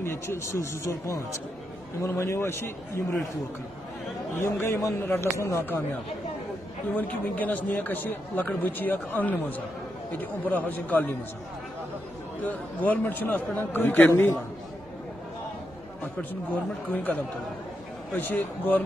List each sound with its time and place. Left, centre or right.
0.0 s speech: left
4.4 s speech: left
7.0 s speech: left
12.4 s speech: left
16.9 s speech: left